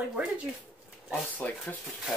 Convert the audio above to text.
Like, where did you... I was like, Christmas.